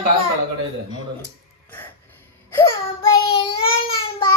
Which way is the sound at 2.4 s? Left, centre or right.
Centre.